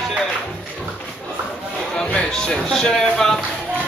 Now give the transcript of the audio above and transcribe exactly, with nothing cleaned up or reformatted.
חמש, שש, שבע.